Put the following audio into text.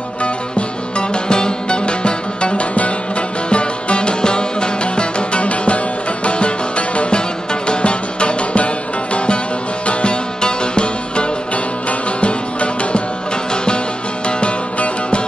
(no speech)